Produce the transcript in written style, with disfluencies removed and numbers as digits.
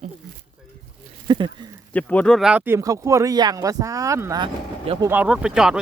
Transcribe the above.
เจ็บปวดรวดร้าวเตรียมข้าวคั่วหรือยังวะซ่านนะ เดี๋ยวผมเอารถไปจอดไว้